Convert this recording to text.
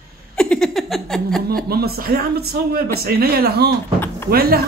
ماما ماما صحيح عم بتصور بس عينيا لهون، وين لهون؟